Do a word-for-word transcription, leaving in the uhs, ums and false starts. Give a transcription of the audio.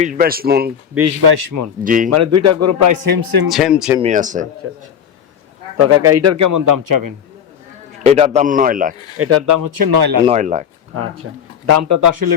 বিশ বাইশ মন। বিশ বাইশ মন। জি। মানে দুইটা গরু প্রায় same same. Same সেমই আছে। আচ্ছা আচ্ছা। তো কাকা, এটার কেমন দাম চাবেন? এটার দাম নয় লাখ। এটার দাম হচ্ছে নয় লাখ। নয় লাখ। আচ্ছা, দামটা তো আসলে।